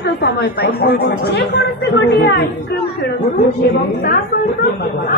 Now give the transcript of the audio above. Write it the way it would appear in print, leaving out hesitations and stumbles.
ସମୟ ପାଇଁ ଯେକୌଣସି ଗୋଟିଏ ଆଇସ୍କ୍ରିମ୍ କିଣନ୍ତୁ ଏବଂ ତା ସହିତ।